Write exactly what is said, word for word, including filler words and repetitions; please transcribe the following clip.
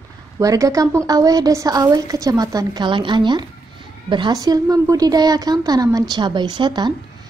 Warga Kampung Aweh, Desa Aweh, Kecamatan Karanganyar, berhasil membudidayakan tanaman cabai setan.